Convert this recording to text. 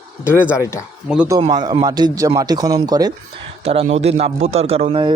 Dredger এটা মূলত মাটি খনন করে তারা নদীর নাব্যতার কারণে।